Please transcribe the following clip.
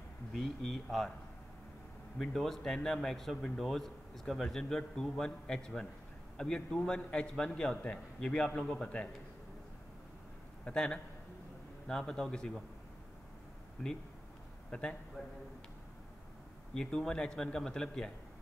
VER। Windows 10 है, Microsoft Windows, इसका version जो है 21H1। अब ये 21H1 क्या होता है ये भी आप लोगों को पता है, पता है ना? ना पता हो किसी को? नहीं पता है? ये 21H1 का मतलब क्या है?